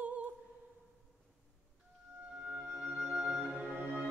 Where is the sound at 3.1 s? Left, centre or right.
Centre.